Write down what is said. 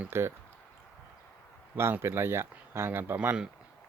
เกอร์ ว่างเป็นระยะห่างกันประมาณ